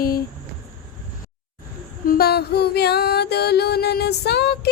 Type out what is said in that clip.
బహువ్యాధులు నన్ను సోకి.